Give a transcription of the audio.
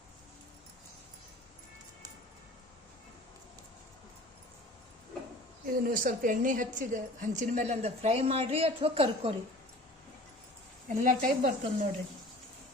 ಇದು ನೀವು ಸ್ವಲ್ಪ ಎಣ್ಣೆ ಹಚ್ಚಿ ಹಂಚಿನ ಮೇಲೆ ಅಂದ ಫ್ರೈ ಮಾಡಿರಿ ಅಥವಾ ಕರ್ಕೋರಿ, ಎಲ್ಲ ಟೈಪ್ ಬರ್ತದೆ ನೋಡ್ರಿ.